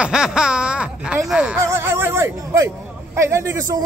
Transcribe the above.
Hey, look, wait. Hey, that nigga so